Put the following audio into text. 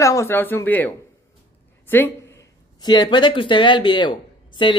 Le voy a mostrar un video, ¿sí? Si después de que usted vea el video se le